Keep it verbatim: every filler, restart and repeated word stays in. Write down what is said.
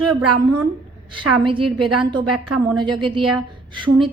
ব্রাহ্মণ স্বামীজির বেদান্ত ব্যাখ্যা মনোযোগে দিয়া শুনি।